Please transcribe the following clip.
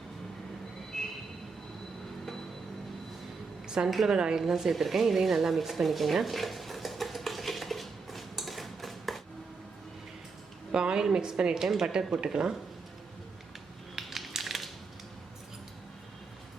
Sunflower oil தான் சேர்த்துருக்கேன். இதையும் நல்லா மிக்ஸ் பண்ணிக்கோங்க. இப்போ ஆயில் மிக்ஸ் பண்ணிட்டேன். பட்டர் போட்டுக்கலாம்.